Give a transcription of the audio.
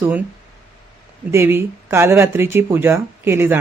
देवी कालरात्रीची पूजा केली जाणार.